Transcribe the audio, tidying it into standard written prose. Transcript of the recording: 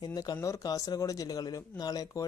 ഇന്ന് കണ്ണൂർ, കാസർഗോഡ് ജില്ലകളിലും നാളെ.